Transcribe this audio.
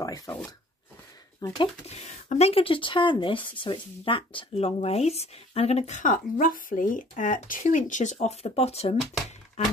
Bifold. Okay, I'm then going to turn this so it's that long ways. I'm going to cut roughly 2 inches off the bottom and